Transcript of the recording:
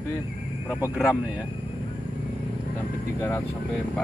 Berapa gram nih ya? Sampai 300 sampai